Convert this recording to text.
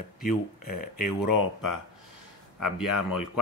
Più Europa abbiamo il